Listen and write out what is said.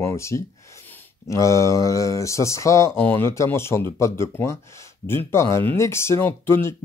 Aussi. Ça sera notamment sur de pâte de coing. D'une part, un excellent tonique.